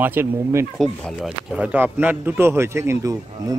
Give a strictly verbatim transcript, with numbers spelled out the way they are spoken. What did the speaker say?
মাছের মুভমেন্ট খুব ভালো আজকে, হয়তো আপনার দুটো হয়েছে কিন্তু।